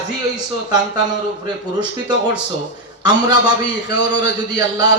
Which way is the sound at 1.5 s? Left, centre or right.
Centre.